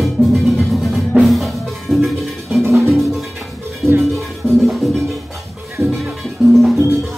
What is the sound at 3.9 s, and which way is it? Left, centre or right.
Music, right.